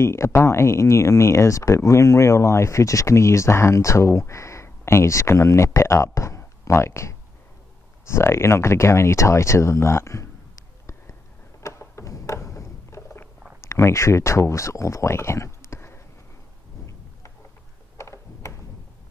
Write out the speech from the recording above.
About 80 Newton meters, but in real life you're just going to use the hand tool and you're just going to nip it up, like so. You're not going to go any tighter than that. Make sure your tool's all the way in.